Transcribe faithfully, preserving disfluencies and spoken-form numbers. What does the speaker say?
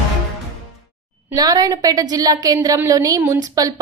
నారాయణపేట జిల్లా కేంద్రంలోని మున్సిపల్.